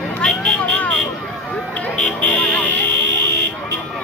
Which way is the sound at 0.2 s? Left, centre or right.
Left.